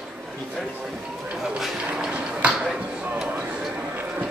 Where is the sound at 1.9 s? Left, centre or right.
Centre.